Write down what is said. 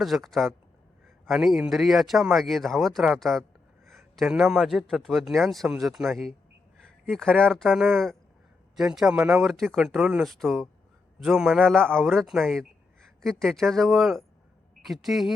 जगतात आणि इंद्रियाच्या मागे धावत राहतात, त्यांना माझे तत्त्वज्ञान समजत नाही. की खऱ्या अर्थानं ज्यांच्या मनावरती कंट्रोल नसतो, जो मनाला आवरत नाहीत, की त्याच्याजवळ कितीही.